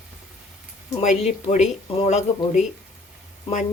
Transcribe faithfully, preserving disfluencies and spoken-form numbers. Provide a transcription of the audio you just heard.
മല്ലിപ്പൊടി, മുളക് പൊടി, മഞ്ഞ.